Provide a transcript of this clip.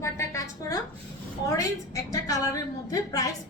কাজ করা অরেঞ্জ একটা কালারের মধ্যে, প্রাইস।